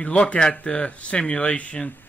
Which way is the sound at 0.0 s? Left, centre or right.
Left.